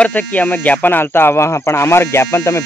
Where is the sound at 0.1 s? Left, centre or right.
Left.